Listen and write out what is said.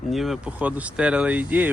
Ніби, походу, стирили ідею.